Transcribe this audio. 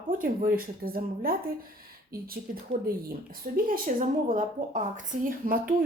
Потім вирішити замовляти і чи підходить їм. Собі я ще замовила по акції матую.